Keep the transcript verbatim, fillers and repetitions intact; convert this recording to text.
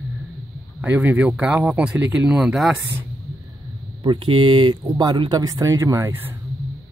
Aí eu vim ver o carro, aconselhei que ele não andasse, porque o barulho estava estranho demais.